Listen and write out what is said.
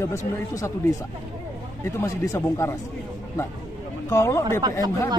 13 miliar itu satu desa. Itu masih desa Bongkaras. Nah, kalau DPMH